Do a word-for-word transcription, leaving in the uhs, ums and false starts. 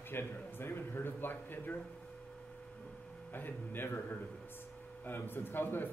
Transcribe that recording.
Piedra. Has anyone heard of black piedra? I had never heard of this. Um, so it's caused by a